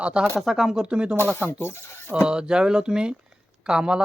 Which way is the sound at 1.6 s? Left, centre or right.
Left.